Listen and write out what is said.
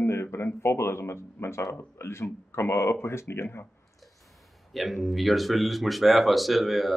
Hvordan forbereder man sig og ligesom kommer op på hesten igen her? Jamen, vi gjorde det selvfølgelig en lille smule sværere for os selv ved.